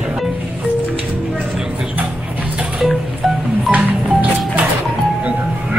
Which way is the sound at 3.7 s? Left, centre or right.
Right.